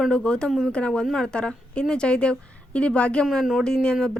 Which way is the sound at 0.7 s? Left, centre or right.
Centre.